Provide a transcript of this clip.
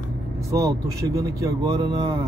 Pessoal, tô chegando aqui agora na